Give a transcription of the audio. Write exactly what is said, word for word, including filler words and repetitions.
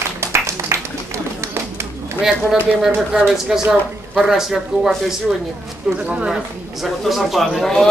Ну, як Володимир Михайлович сказав, пора святкувати сьогодні. Тут вам на закусочку.